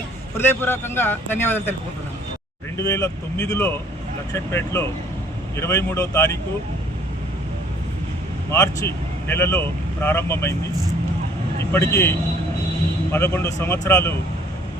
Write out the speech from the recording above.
హృదయపూర్వకంగా ధన్యవాదాలు తెలుపుకుంటున్నాను. 2009లో లక్షెట్టిపేటలో 23వ తారీఖు మార్చి నెలలో ప్రారంభమైంది. ఇప్పటికీ 11 సంవత్సరాలు.